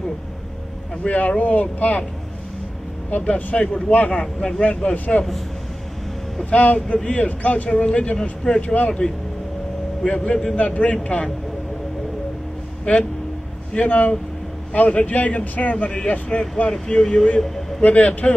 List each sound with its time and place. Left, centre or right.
1.0 s speech: left
3.1 s speech: left
4.2 s speech: left
4.9 s speech: left
6.5 s speech: left
10.0 s speech: left
10.5 s speech: left
12.9 s speech: left
13.7 s speech: left
14.7 s speech: left
15.7 s speech: left
17.0 s speech: centre
17.4 s a sound: centre
17.8 s speech: left